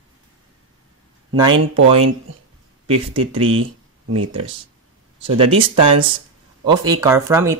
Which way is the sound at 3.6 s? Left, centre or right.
Right.